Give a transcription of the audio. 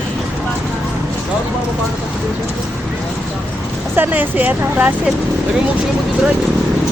Asan na yun si ano, Russell? Sabi mo siya mag-drive.